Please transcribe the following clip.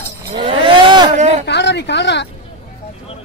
కాలరా.